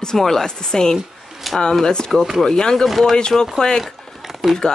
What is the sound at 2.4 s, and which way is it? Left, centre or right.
Speech, centre.